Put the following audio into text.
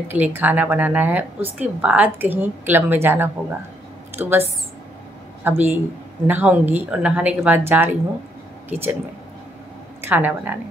के लिए खाना बनाना है, उसके बाद कहीं क्लब में जाना होगा। तो बस अभी नहाऊंगी और नहाने के बाद जा रही हूँ किचन में खाना बनाने।